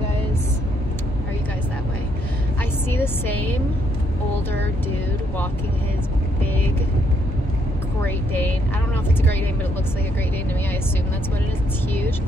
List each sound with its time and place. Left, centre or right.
2.9 s a woman's voice: centre
8.0 s speech: centre